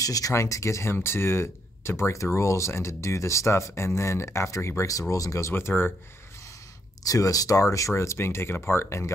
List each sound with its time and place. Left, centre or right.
0.0 s speech: left
0.3 s speech: left
0.9 s speech: left
5.1 s speech: left
5.5 s speech: left
7.1 s speech: left
7.9 s speech: left